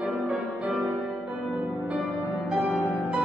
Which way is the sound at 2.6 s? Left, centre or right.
Right.